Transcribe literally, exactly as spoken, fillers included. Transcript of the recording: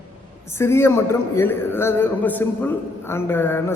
சிறிய மற்றும் எளி, அதாவது ரொம்ப சிம்பிள் அண்ட் என்ன.